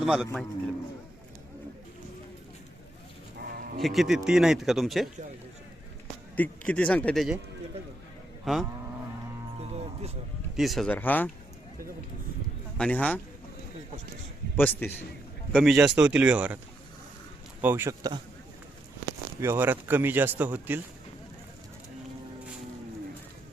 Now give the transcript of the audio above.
मालक माहिती दिली. हे किती, तीन आहेत का तुमचे? ती किती सांगताय त्याचे? हां, 30,000. हा आणि हा 35. कमी जास्त होतील व्यवहारात. पाहू शकता, व्यवहारात कमी जास्त होतील.